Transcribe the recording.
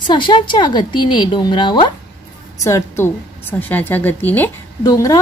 सशाच्या गतीने डोंगरावर चढतो. सशाच्या गतीने डोंगरावर.